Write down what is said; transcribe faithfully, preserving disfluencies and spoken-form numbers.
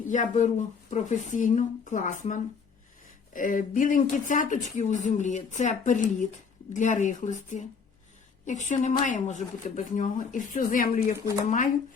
Я беру професійну класман. Е, Біленькі цяточки у землі — це перліт для рихлості. Якщо немає, може бути без нього. І всю землю, яку я маю,